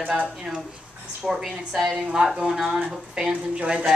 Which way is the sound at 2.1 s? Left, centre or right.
Centre.